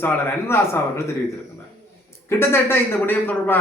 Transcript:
அன்ராசா அவர்கள் தெரிவித்திருக்கிறார். கிட்டத்தட்ட இந்த விடயம் தொடர்பாக